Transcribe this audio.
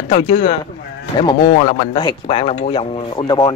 Thôi chứ để mà mua là mình nói thiệt các bạn là mua dòng Underbone.